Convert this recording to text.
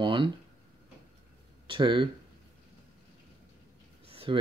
1, 2, 3.